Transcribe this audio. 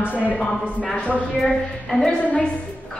On this mantle here, and there's a nice